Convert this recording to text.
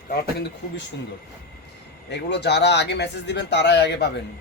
কালারটা কিন্তু খুবই সুন্দর। এগুলো যারা আগে মেসেজ দিবেন তারাই আগে পাবেন।